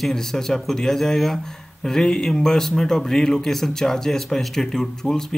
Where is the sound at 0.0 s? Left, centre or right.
Centre.